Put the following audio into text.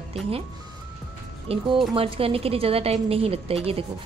हैं। इनको मर्ज करने के लिए ज़्यादा टाइम नहीं लगता है। ये देखो।